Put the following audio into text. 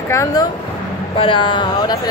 Para ahora hacer.